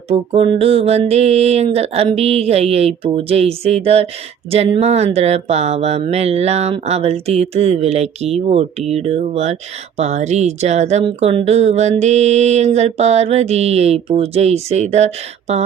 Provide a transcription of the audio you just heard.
பூ கொண்டு வந்தே எங்கள் அம்பிகையை பூஜை செய்தால் ஜன்மாந்திர பாவமெல்லாம் அவள் தீர்த்து விலக்கி ஓட்டிடுவாள். பாரிஜாதம் கொண்டு வந்தே எங்கள் பார்வதியை பூஜை செய்தால்.